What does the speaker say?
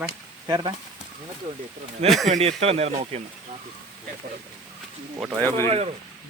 ചേരട്ടെ, നിനക്ക് വേണ്ടി എത്ര നേരം നോക്കിയെന്ന്. ഫോട്ടോയോ വീഡിയോ.